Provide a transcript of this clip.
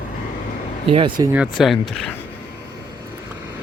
Ясіня центр.